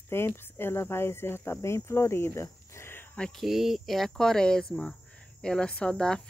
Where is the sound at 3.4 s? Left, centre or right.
Centre.